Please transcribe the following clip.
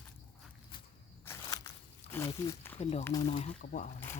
อะไรที่เป็นดอกน้อยๆ เฮาก็บ่เอานะคะ